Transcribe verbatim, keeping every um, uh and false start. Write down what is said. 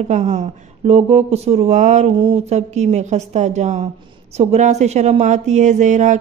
कहाँ। लोगों कसूरवार हूँ सबकी मैं खस्ता जां। सुगरा से शर्म आती है ज़हरा।